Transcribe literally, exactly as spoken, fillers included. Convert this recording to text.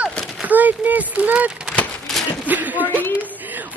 Goodness, look.